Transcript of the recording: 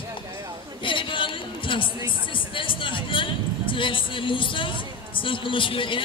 Inn i banen, klassens siste startende, Therese Moser, start nummer 21.